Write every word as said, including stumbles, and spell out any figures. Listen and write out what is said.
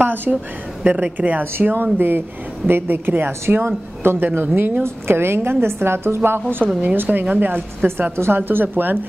Espacio de recreación, de, de, de creación, donde los niños que vengan de estratos bajos o los niños que vengan de, altos, de estratos altos se puedan.